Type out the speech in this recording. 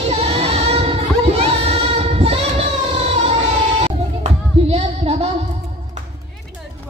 3, 2, 1. Dilihat berapa?